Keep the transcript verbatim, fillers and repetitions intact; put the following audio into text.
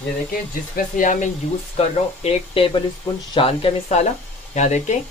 ये देखिए, जिसमें से यहाँ मैं यूज़ कर रहा हूँ एक टेबल स्पून शान का मसाला। यहाँ देखें।